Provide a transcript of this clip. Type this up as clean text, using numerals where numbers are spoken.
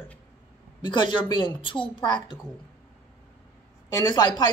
Because you're being too practical. And it's like